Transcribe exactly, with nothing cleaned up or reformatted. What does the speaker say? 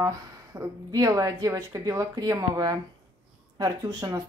Белая девочка, белокремовая, Артюшина.